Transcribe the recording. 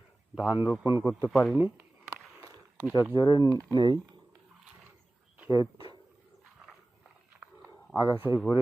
ধান রোপণ করতে পারিনি, যার জোরে নেই, ক্ষেত আগাছায় ভরে।